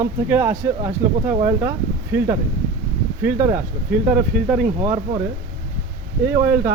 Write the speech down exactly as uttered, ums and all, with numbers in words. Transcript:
Pump থেকে আসে আসলো কোথায় অয়েলটা? ফিল্টারে, ফিল্টারে আসলো। ফিল্টারে ফিল্টারিং হওয়ার পরে এই অয়েলটা।